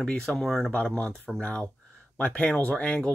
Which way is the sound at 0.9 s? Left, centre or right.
Left.